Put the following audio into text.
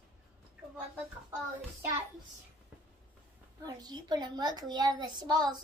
Look at all the size. On Jupiter Mercury, we have the smallest.